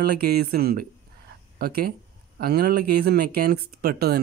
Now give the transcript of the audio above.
കേസുണ്ട്. ഓക്കെ, അങ്ങനെയുള്ള case mechanics പെട്ടത്.